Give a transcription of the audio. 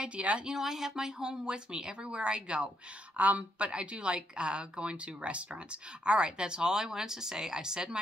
Idea. You know, I have my home with me everywhere I go. But I do like going to restaurants. All right, that's all I wanted to say. I said my